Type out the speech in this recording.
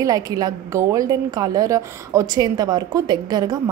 Like ఇలా golden colour వచ్చేంత వరకు దగ్గరగా.